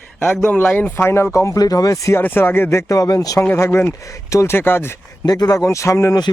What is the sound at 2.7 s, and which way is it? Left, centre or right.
Speech, left.